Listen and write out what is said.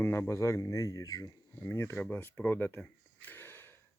На базар не їжджу. А мені треба спродати.